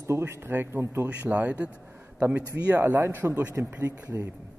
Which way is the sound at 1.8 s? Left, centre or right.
Right.